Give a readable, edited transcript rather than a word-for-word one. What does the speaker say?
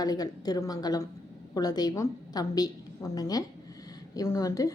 திருமங்கலம் குலதெய்வம் தம்பி ஒன்றுங்க. இவங்க வந்து.